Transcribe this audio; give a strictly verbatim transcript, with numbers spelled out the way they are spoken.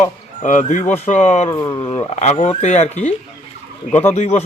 দুই বছর আগতে আর কি, গত দুই বছর।